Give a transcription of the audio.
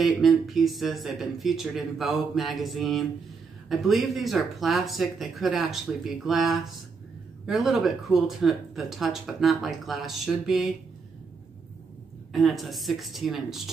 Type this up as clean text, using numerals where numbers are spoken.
Statement pieces. They've been featured in Vogue magazine. I believe these are plastic. They could actually be glass. They're a little bit cool to the touch, but not like glass should be. And it's a 16-inch.